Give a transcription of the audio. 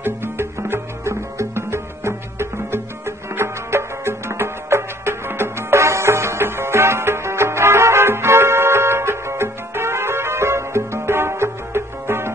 (no speech)